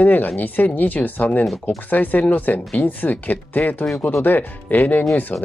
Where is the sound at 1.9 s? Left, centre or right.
Left.